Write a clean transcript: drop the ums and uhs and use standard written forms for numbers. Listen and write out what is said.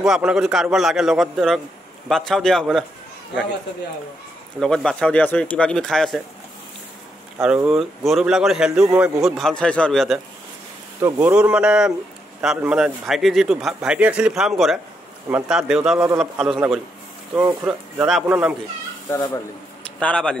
আপোনালোকৰ যদি কাৰোবাৰ লাগে, লগত ধৰক বাচ্ছাও দিয়া হ'ব না? লগত বাচ্ছাও দিয়া আছে, কিবা কিবি খাই আছে। আৰু গৰুবিলাকৰ হেল্থো মই বহুত ভাল চাইছোঁ। আৰু ইয়াতে তো গৰুৰ মানে তাৰ মানে ভাইটিৰ যিটো ভাইটি একচুৱেলি ফাৰ্ম কৰে, মানে তাৰ দেউতাৰ লগত অলপ আলোচনা কৰিম। তো খুৰা, দাদা, আপোনাৰ নাম কি? তাৰাবালি। তাৰাবালি।